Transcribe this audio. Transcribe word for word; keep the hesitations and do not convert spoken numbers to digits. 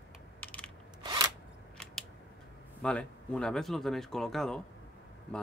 Vale, una vez lo tenéis colocado,